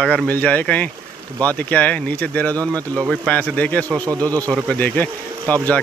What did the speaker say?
अगर मिल जाए कहीं तो बात क्या है, नीचे देहरादून में तो लोग पैसे दे के 100-100 200-200 रुपये दे के तब जा।